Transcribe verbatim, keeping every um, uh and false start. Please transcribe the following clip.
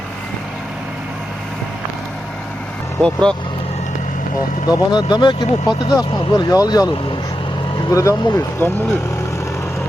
Toprak altı tabana demek ki bu patates sonra böyle yağlı yağlı oluyormuş. Gübreden mi oluyor, sudan mı oluyor?